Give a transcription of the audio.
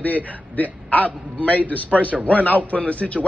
That I made this person run out from the situation.